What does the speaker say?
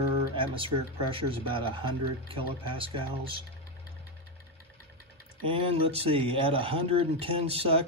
Atmospheric pressure is about 100 kilopascals. And let's see, at 110 seconds.